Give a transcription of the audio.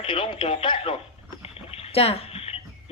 สิลงตัวแปะโลด จ้ะ